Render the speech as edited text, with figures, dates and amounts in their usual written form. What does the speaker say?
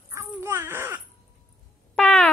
Pa.